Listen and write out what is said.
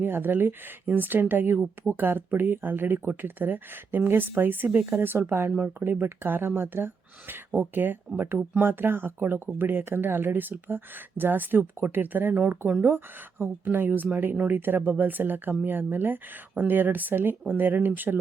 ಅದರಲ್ಲಿ ಇನ್ಸ್ಟೆಂಟಾಗಿ ಉಪ್ಪು, ಖಾರದ ಪುಡಿ ಆಲ್ರೆಡಿ ಕೊಟ್ಟಿರ್ತಾರೆ. ನಿಮಗೆ ಸ್ಪೈಸಿ ಬೇಕಾದ್ರೆ ಸ್ವಲ್ಪ ಆ್ಯಡ್ ಮಾಡ್ಕೊಳ್ಳಿ, ಬಟ್ ಖಾರ ಮಾತ್ರ ಓಕೆ. ಬಟ್ ಉಪ್ಪು ಮಾತ್ರ ಹಾಕ್ಕೊಳ್ಳೋಕೆ ಹೋಗ್ಬೇಡಿ, ಯಾಕಂದರೆ ಆಲ್ರೆಡಿ ಸ್ವಲ್ಪ ಜಾಸ್ತಿ ಉಪ್ಪು ಕೊಟ್ಟಿರ್ತಾರೆ. ನೋಡಿಕೊಂಡು ಉಪ್ಪನ್ನ ಯೂಸ್ ಮಾಡಿ. ನೋಡಿ, ಈ ಥರ ಬಬಲ್ಸ್ ಎಲ್ಲ ಕಮ್ಮಿ ಆದಮೇಲೆ ಒಂದೆರಡು ಸಲ, ಒಂದೆರಡು ನಿಮಿಷ.